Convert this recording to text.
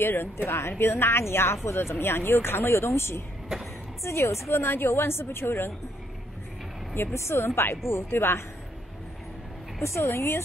别人，对吧？别人拉你啊，或者怎么样，你又扛的有东西。自己有车呢，就万事不求人，也不受人摆布，对吧？不受人约。